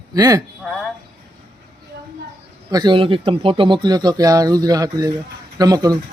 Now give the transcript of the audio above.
હે? હા. પછી ઓલો કંઈક તમે ફોટો મોકલ્યો હતો કે આ રુદ્ર હાટું લેવા રમકડું.